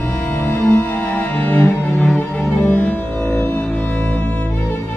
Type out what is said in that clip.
(no speech)